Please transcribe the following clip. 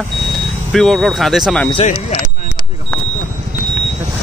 Pre workout खाँदैछौँ हामी चाहिँ।